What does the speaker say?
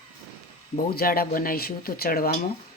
બહુ જાડા બનાવીશું તો ચડવામાં.